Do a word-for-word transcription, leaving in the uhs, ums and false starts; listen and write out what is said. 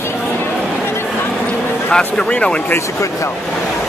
Cascarino, in case you couldn't tell.